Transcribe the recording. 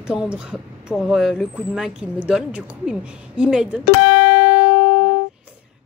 Tendre pour le coup de main qu'il me donne. Du coup, il m'aide.